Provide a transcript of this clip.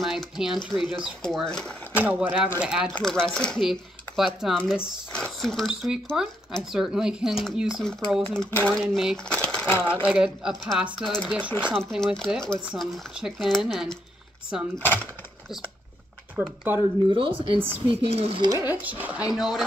My pantry just for, you know, whatever to add to a recipe. But this super sweet corn, I certainly can use some frozen corn and make like a pasta dish or something with it, with some chicken and some just buttered noodles. And speaking of which, I noticed